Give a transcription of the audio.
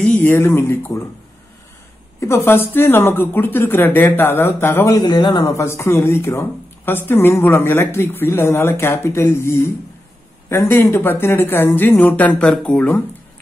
7 milli coulomb. இப்ப first நமக்கு கொடுத்திருக்கிற டேட்டா, அதாவது தகவல்கள் எல்லாம் நம்ம ஃபர்ஸ்ட் எழுதிக்கிறோம். ஃபர்ஸ்ட் மின்புலம் எலக்ட்ரிக் ஃபீல்டு, அதனால capital E 2 × 10⁵ Newton per coulomb.